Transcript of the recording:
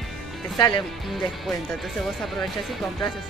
Te sale un descuento, entonces vos aprovechás y compras.